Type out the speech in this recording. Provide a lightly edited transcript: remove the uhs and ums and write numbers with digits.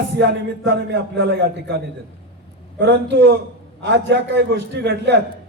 या निमित्तानं मी आपल्याला या ठिकाणी देतो. परंतु आज ज्या काही गोष्टी घडल्यात.